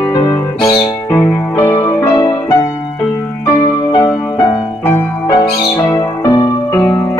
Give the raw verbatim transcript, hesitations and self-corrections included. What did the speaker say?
(no speech)